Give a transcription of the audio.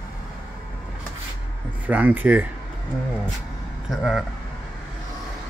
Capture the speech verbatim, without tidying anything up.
And Frankie. Oh, look at that.